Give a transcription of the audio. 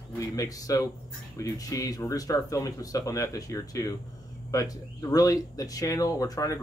We make soap. We do cheese. We're going to start filming some stuff on that this year too. But really, the channel, we're trying to